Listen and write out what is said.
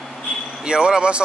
Y ahora vas a